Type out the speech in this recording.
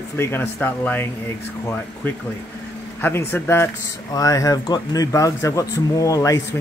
Hopefully going to start laying eggs quite quickly. Having said that, I have got new bugs. I've got some more lacewing